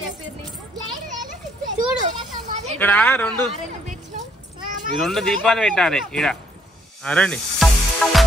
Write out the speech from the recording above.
ఇక్కడ రెండు దీపాలు పెట్టాలి ఇక్కడ. రండి.